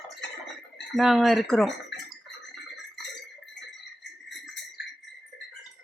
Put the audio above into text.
நாங்கள் இருக்கிறோம்.